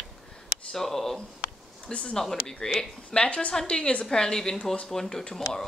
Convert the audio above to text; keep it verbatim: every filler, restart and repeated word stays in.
So this is not gonna be great. Mattress hunting is apparently been postponed to tomorrow.